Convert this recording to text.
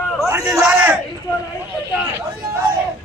వర్ధిల్లాలి.